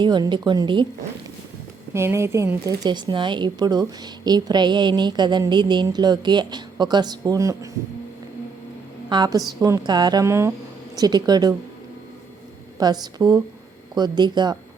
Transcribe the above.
వండుకోండి. నేనైతే ఇంతే చేసిన. ఇప్పుడు ఈ ఫ్రై అయినాయి కదండి, దీంట్లోకి ఒక spoon, half spoon కారము, చిటికెడు పసుపు, కొద్దిగా.